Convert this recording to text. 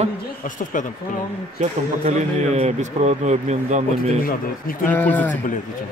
А что в пятом поколении? В пятом поколении беспроводной обмен данными. Вот это не надо, никто не пользуется, блядь, этим.